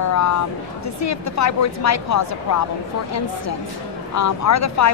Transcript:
To see if the fibroids might cause a problem. For instance, are the